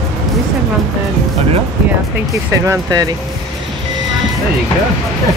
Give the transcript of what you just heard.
You said 1:30. Oh, did I? Yeah, I think you said 1:30. There you go.